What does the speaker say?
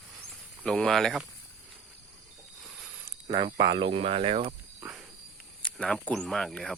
ลงมาเลยครับ น้ำป่าลงมาแล้วครับ น้ำขุ่นมากเลยครับ